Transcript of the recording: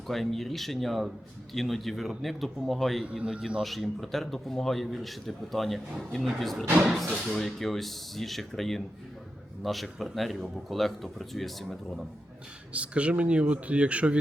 Шукаємо її рішення. Іноді виробник допомагає, іноді наш імпортер допомагає вирішити питання, іноді звертаються до якихось з інших країн наших партнерів або колег, хто працює з цими дронами. Скажи мені, от якщо